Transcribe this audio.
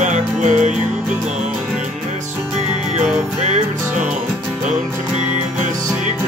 Back where you belong, and this will be your favorite song. Come to me with secret.